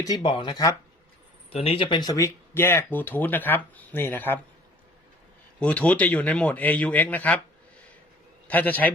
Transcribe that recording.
ที่บอกนะครับ ตัวนี้จะเป็นสวิตช์แยกบลูทูธนะครับ นี่นะครับ บลูทูธจะอยู่ในโหมด AUX นะครับ ถ้าจะใช้